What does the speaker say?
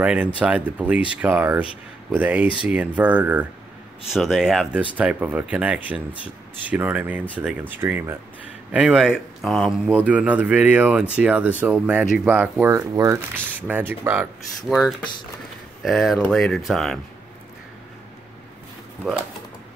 Right inside the police cars with an AC inverter, so they have this type of a connection, you know what I mean, so they can stream it. Anyway, we'll do another video and see how this old MagicBox works at a later time. But